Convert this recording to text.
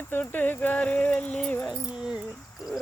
துட்டுக்காரு வெள்ளி வாங்கி.